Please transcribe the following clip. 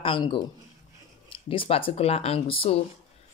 Angle, this particular angle. So